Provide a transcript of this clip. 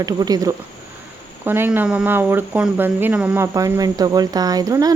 ಕಟ್ಬಿಟ್ಟಿದ್ರು. ಕೊನೆಗೆ ನಮ್ಮಮ್ಮ ಹುಡ್ಕೊಂಡು ಬಂದ್ವಿ. ನಮ್ಮಮ್ಮ ಅಪಾಯಿಂಟ್ಮೆಂಟ್ ತೊಗೊಳ್ತಾ ಇದ್ರು. ನಾನು.